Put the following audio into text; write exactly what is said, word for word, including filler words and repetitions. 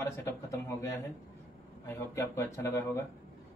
हमारा सेटअप खत्म हो गया है। I hope कि आपको अच्छा लगा होगा।